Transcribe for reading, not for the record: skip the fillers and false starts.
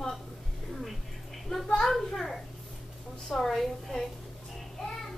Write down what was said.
My bottom hurts. I'm sorry, okay.